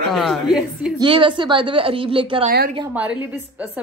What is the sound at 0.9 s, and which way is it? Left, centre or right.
A woman's voice, centre.